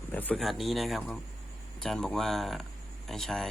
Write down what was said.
แบบฝึกหัดนี้นะครับอาจารย์บอกว่าให้ใช้